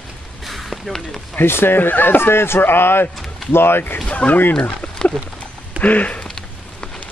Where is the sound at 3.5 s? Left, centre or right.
Left.